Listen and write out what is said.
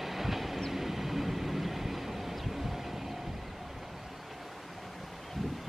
(no speech)